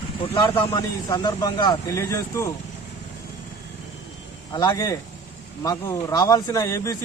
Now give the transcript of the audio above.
కొట్లాడతామని ఈ సందర్భంగా తెలియజేస్తూ, అలాగే మాకు రావాల్సిన ఏబీసీ.